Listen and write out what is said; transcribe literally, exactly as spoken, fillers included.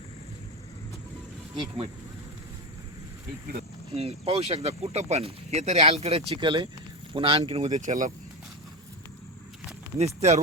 एक मिनिट, इकडं हम्म, पाहू शकता कुठं पण. हे तरी अलीकडे चिखल आहे, पुन्हा आणखीन उद्याच्याला नुसत्या.